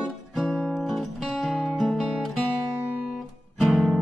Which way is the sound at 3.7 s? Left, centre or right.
Centre.